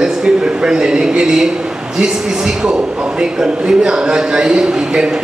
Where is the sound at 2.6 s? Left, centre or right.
Centre.